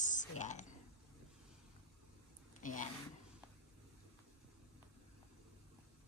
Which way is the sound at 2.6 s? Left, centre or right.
Centre.